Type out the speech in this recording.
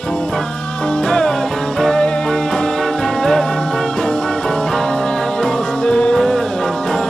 Girl, you baby, love you.